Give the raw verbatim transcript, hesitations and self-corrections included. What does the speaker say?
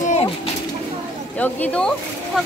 여기도.